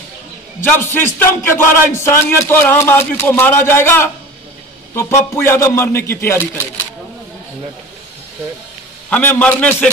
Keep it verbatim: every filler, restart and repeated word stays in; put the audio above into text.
जब सिस्टम के द्वारा इंसानियत और आम आदमी को मारा जाएगा तो पप्पू यादव मरने की तैयारी करेगा। हमें मरने से।